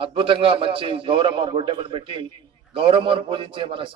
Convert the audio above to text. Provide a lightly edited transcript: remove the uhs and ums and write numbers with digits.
అద్భుతంగా మంచి గౌరమ్మ బొడ్డెమ్మను పెట్టి గౌరమ్మను పూజించే మన.